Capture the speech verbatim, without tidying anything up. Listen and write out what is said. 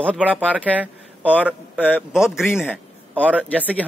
बहुत बड़ा पार्क है और बहुत ग्रीन है। और जैसे कि।